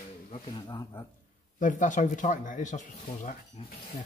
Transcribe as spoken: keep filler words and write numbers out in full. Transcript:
Looking at that, that. That's over tightened, that is. That's what caused that. Yeah. Yeah.